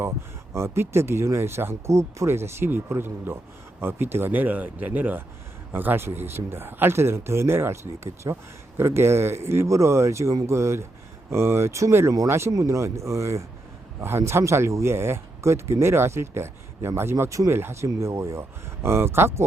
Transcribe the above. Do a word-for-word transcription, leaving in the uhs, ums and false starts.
어, 비트 기준으로 해서 한 구 퍼센트에서 십이 퍼센트 정도 어, 비트가 내려 이제 내려갈 수 있습니다. alt들은 더 내려갈 수도 있겠죠. 그렇게 일부러 지금 그 어, 추매를 못 하신 분들은 어, 한 삼, 사 일 후에 그 내려갔을 때 마지막 추매를 하시면 되고요. 어, 갖고.